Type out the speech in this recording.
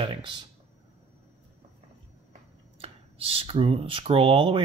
Settings. Scroll all the way